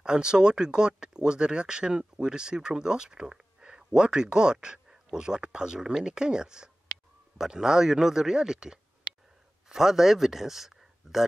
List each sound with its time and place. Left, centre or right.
0.0 s speech: centre